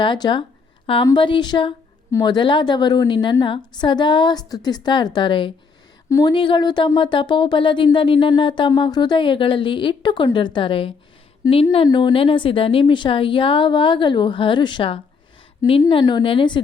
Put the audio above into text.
ರಾಜ ಅಂಬರೀಷ ಮೊದಲಾದವರು ನಿನ್ನನ್ನು ಸದಾ ಸ್ತುತಿಸ್ತಾ ಇರ್ತಾರೆ. ಮುನಿಗಳು ತಮ್ಮ ತಪೋಬಲದಿಂದ ನಿನ್ನನ್ನು ತಮ್ಮ ಹೃದಯಗಳಲ್ಲಿ ಇಟ್ಟುಕೊಂಡಿರ್ತಾರೆ. ನಿನ್ನನ್ನು ನೆನೆಸಿದ ನಿಮಿಷ ಯಾವಾಗಲೂ ಹರುಷ. ನಿನ್ನನ್ನು ನೆನೆಸಿದ.